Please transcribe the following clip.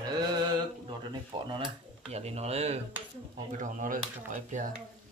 Đồ cho nên bỏ nó đây, giờ đi nó đây, họ cái đồ nó đây cho khỏi bia.